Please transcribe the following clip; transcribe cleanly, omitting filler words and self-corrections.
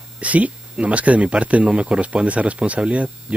Sí, nomás que de mi parte no me corresponde esa responsabilidad.